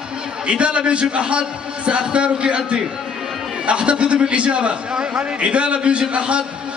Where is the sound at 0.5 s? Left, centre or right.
Right.